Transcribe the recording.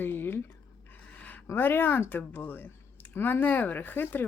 Варіанти були. Маневри, хитрі.